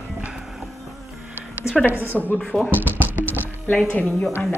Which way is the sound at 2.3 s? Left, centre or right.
Centre.